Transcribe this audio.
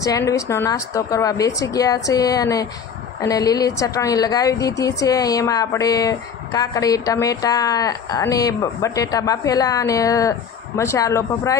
સેન્ડવિચનો નાસ્તો કરવા બેસી ગયા છે અને લીલી ચટણી લગાવી દીધી છે. એમાં આપણે કાકડી, ટમેટાં અને બટેટા બાફેલા અને મસાલો ભભરાવી.